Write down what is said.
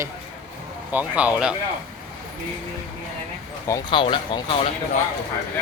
ของเข่าแล้ว ของเข้าแล้วของเข้าแล้วพี่น้องโอ้โห